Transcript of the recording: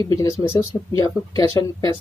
Business में से उसने या फिर कैश एंड पैसा।